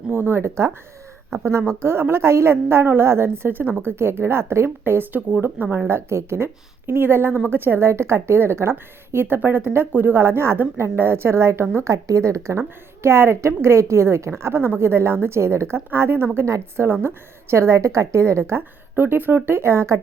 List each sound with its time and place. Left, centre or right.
0.1 s a woman's voice: right
1.8 s a woman's voice: right
4.8 s speech: right
5.9 s a woman's voice: right
10.2 s a woman's voice: right
11.9 s a woman's voice: right
18.9 s speech: right
19.5 s a woman's voice: right